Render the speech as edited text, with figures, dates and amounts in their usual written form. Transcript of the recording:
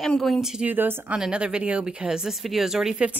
I'm going to do those on another video because this video is already 15